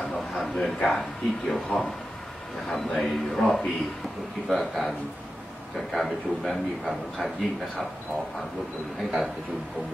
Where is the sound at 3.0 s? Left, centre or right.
Centre.